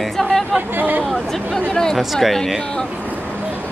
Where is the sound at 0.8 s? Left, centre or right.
Right.